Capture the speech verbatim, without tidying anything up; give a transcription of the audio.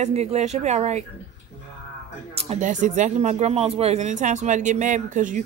And get glad, she'll be all right. That's exactly my grandma's words. Anytime somebody get mad because you